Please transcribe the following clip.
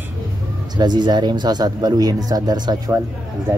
ስለዚህ ዛሬ ምሳ ሳትበሉ ይህንን ሰዓት ደርሳችኋል።